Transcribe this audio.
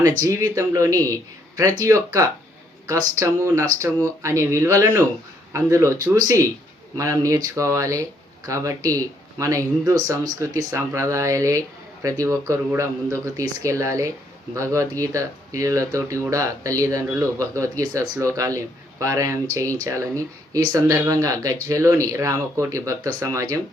మన జీవితంలోని ప్రతి ఒక్క కష్టము నష్టము అనే విలువలను అందులో చూసి మనం నేర్చుకోవాలి. కాబట్టి మన హిందూ సంస్కృతి సాంప్రదాయాలే ప్రతి ఒక్కరు కూడా ముందుకు తీసుకెళ్ళాలి. భగవద్గీత పిల్లలతోటి కూడా తల్లిదండ్రులు భగవద్గీత శ్లోకాల్ని పారాయణం చేయించాలని ఈ సందర్భంగా గజ్వేల్లోని రామకోటి భక్త సమాజం.